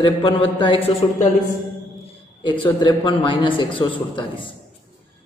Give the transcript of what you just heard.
53 વત્તા 147, 153 માઇનસ 147.